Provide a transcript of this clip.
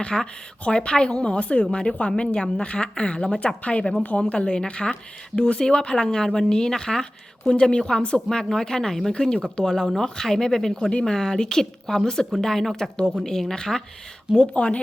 นะคะ ขอให้ไพ่ของหมอสื่อมาด้วยความแม่นยำนะคะเรามาจับไพ่ไปพร้อมๆกันเลยนะคะ ดูซิว่าพลังงานวันนี้นะคะ คุณจะมีความสุขมากน้อยแค่ไหนมันขึ้นอยู่กับตัวเราเนาะใครไม่ไปเป็นคนที่มาลิขิตความรู้สึกคุณได้นอกจากตัวคุณเองนะคะ move on ให้